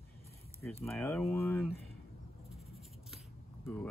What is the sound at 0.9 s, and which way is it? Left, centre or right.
Speech, centre.